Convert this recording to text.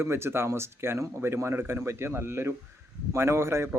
വെച്ച് താമസിക്കാനും വരുമാനം എടുക്കാനും പറ്റിയ നല്ലൊരു മനോഹരമായ.